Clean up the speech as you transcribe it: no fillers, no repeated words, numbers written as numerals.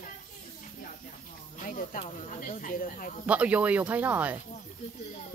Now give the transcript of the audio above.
拍得到吗？我都觉得拍不到。有拍到哎。